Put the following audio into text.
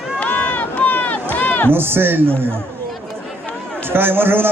Ну, сильною. Чекай, може вона.